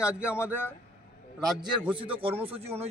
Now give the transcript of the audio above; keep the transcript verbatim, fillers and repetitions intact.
আজকে আমাদের রাজ্যের ঘোষিত কর্মসূচি অনুযায়ী।